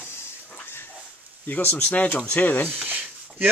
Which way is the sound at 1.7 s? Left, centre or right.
Left.